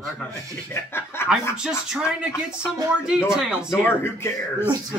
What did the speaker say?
Okay. I'm just trying to get some more details here. Nor who cares?